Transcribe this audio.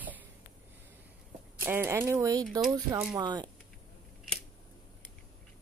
And anyway, those are my.